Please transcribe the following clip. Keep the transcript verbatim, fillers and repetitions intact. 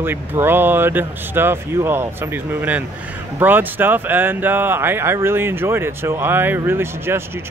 Really broad stuff. U-Haul, somebody's moving in. Broad stuff, and uh, I, I really enjoyed it. So I really suggest you check.